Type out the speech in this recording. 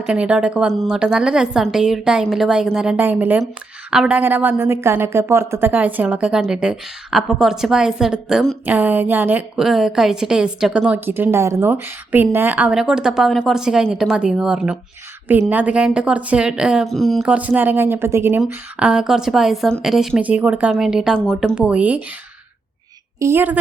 ബാൽക്കണിയുടെ അവിടെയൊക്കെ വന്നിട്ട് നല്ല രസമാണ് ഈ ഒരു ടൈമിൽ, വൈകുന്നേരം ടൈമിൽ അവിടെ അങ്ങനെ വന്ന് നിൽക്കാനൊക്കെ, പുറത്തത്തെ കാഴ്ചകളൊക്കെ കണ്ടിട്ട്. അപ്പോൾ കുറച്ച് പായസം എടുത്ത് ഞാൻ കഴിച്ച് ടേസ്റ്റൊക്കെ നോക്കിയിട്ടുണ്ടായിരുന്നു. പിന്നെ അവനെ കൊടുത്തപ്പോൾ അവനെ കുറച്ച് കഴിഞ്ഞിട്ട് മതിയെന്ന് പറഞ്ഞു. പിന്നെ അത് കഴിഞ്ഞിട്ട് കുറച്ച് നേരം കഴിഞ്ഞപ്പോഴത്തേക്കിനും കുറച്ച് പായസം രശ്മിക്ക് കൊടുക്കാൻ വേണ്ടിയിട്ട് അങ്ങോട്ടും പോയി. ഈ ഒരു